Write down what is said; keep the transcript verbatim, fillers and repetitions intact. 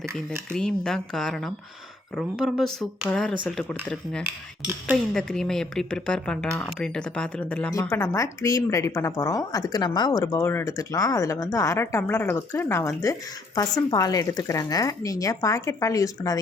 அதுக்கு இந்த க்ரீம் தான் காரணம். ரொம்ப ரொம்ப சூப்பராக ரிசல்ட் கொடுத்துருக்குங்க. இப்போ இந்த க்ரீமை எப்படி ப்ரிப்பேர் பண்ணுறான் அப்படின்றத பார்த்துட்டு வந்துடலாமா? இப்போ நம்ம க்ரீம் ரெடி பண்ண போகிறோம். அதுக்கு நம்ம ஒரு பவுல் எடுத்துக்கலாம். அதில் வந்து அரை டம்ளர் அளவுக்கு நான் வந்து பசும் பால் எடுத்துக்கிறேங்க. நீங்கள் பாக்கெட் பால் யூஸ் பண்ணாதீங்க.